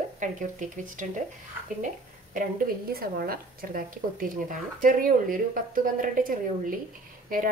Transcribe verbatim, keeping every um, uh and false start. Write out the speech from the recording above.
കഴുകി വൃത്തിയാക്കി വെച്ചിട്ടുണ്ട്. പിന്നെ രണ്ട് വലിയ സവാള ചെറുതാക്കി കൊത്തിയരിഞ്ഞതാണ്. ചെറിയ ഉള്ളി ഒരു പത്ത് പന്ത്രണ്ട് ചെറിയ ഉള്ളി.